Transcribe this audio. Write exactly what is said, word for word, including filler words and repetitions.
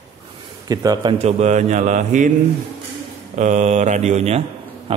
Kita akan coba nyalahin eh, radionya.